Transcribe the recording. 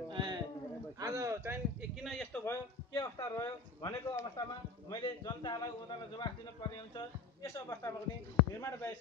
आज चाहिँ किन यस्तो भयो, के अवस्था रह्यो भनेको अवस्थामा मैले जनतालाई ओदालाई जवाफ दिनुपर्ने हुन्छ। यस अवस्थामा पनि निर्माण व्यय।